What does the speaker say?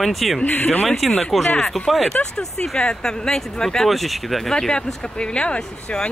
Дерматин на кожу выступает. Не то, что сыпь, а там, знаете, два пятнышка, точечки, да, два пятнышка появлялось, и все.